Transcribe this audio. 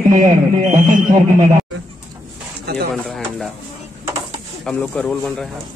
Player Basantpur के मैदान। ये बन रहा है अंडा, हम लोग का रोल बन रहा है।